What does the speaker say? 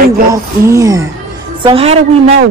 We walk in. So how do we know?